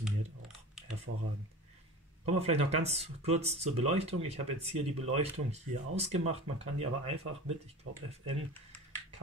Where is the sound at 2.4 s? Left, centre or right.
Centre.